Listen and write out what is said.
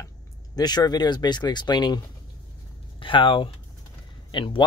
This short video is basically explaining how and why.